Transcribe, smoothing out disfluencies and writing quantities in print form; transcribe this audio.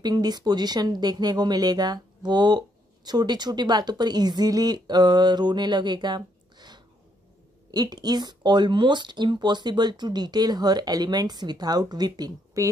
Disposition देखने को मिलेगा। वो छोटी छोटी बातों पर इजीली रोने लगेगा। It is almost impossible to detail her ailments without weeping.